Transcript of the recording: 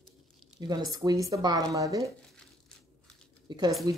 You're going to squeeze the bottom of it because we